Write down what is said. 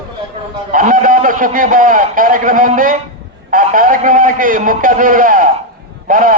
అన్నదాత సుఖీభవ కార్యక్రమం ఉంది. ఆ కార్యక్రమానికి ముఖ్య అతిథులుగా మన